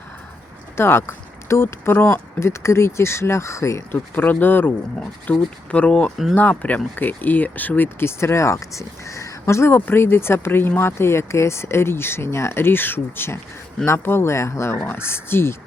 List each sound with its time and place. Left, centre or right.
0.8 s speech: left
2.4 s speech: left
3.9 s speech: left
4.9 s speech: centre; by 15.5 s left